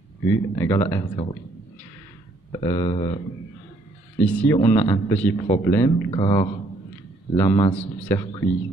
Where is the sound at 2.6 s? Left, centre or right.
Centre.